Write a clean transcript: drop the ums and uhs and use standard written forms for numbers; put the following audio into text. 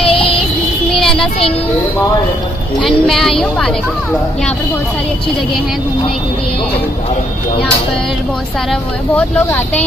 This is me Naina Singh and मैं आई हूँ park. यहाँ पर बहुत सारी अच्छी जगह हैं घूमने के लिए। यहाँ पर बहुत सारा वो है, बहुत लोग आते हैं।